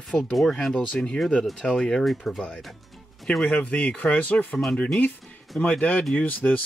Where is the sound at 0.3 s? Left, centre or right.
Centre.